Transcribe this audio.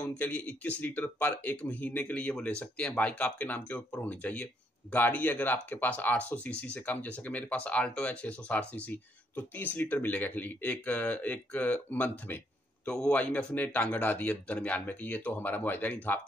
उनके लिए 21 लीटर पर एक महीने के लिए वो ले सकते हैं। बाइक आपके नाम के ऊपर होनी चाहिए। गाड़ी अगर आपके पास 800 सीसी से कम, जैसे कि मेरे पास आल्टो है 660 सीसी, तो 30 लीटर मिलेगा एक मंथ में। तो वो आईएमएफ ने टांग अड़ा दी है दरमियान में कि ये तो हमारा मुआहिदा नहीं था।